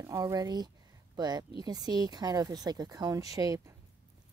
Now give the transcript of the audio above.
Already, but you can see kind of it's like a cone shape.